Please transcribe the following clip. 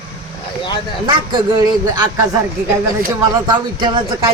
नाक गळे आकासारखे काय म्हणायचे मला तर विठ्ठलाचं काय.